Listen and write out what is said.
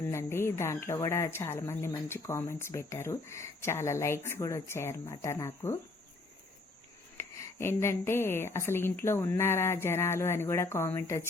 ఉందండి. దాంట్లో కూడా చాలామంది మంచి కామెంట్స్ పెట్టారు, చాలా లైక్స్ కూడా వచ్చాయన్నమాట నాకు. ఏంటంటే అసలు ఇంట్లో ఉన్నారా జనాలు అని కూడా కామెంట్ వచ్చింది.